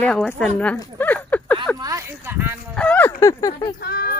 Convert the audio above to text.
แล้วว่าซั่นว่า อ่านมาเองก็อ่านมา สวัสดีค่ะ